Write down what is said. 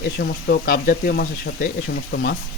এ সমস্ত কাপ জাতীয় মাছের সাথে এ সমস্ত মাছ।